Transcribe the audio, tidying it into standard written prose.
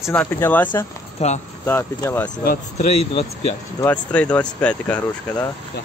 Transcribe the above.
Ціна піднялася? Так. Так, піднялася. 23 і 25. 23 і 25 така грушка, да? Так.